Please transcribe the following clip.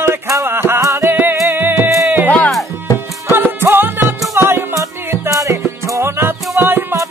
খাওয়া রে। আর ছোনা তুয়াই মাটি তারে, ছোনা তুয়াই।